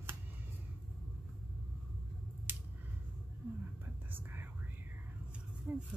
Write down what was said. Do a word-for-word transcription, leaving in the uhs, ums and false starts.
I'm gonna put this guy over here.